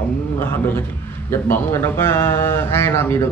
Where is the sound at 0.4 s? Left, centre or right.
Left.